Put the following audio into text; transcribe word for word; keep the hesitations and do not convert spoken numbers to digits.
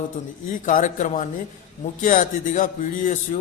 ఈ కార్యక్రమాన్ని ముఖ్య అతిథిగా పీడీఎస్యు.